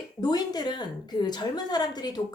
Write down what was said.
노인들은 그 젊은 사람들이.